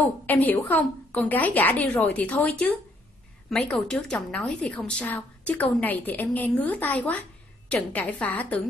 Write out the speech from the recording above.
Em hiểu không? Con gái gả đi rồi thì thôi chứ. Mấy câu trước chồng nói thì không sao, chứ câu này thì em nghe ngứa tai quá. Trận cãi vã tưởng.